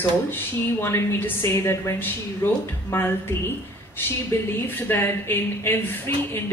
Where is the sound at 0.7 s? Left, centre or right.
Left.